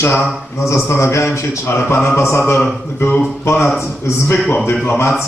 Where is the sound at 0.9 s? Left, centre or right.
Left.